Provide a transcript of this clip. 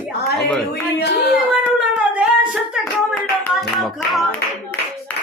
ജീവനുള്ള ദേശത്തെ യഹോവയുടെ നന്മ കാണും.